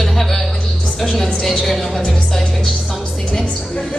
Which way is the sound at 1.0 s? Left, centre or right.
Centre.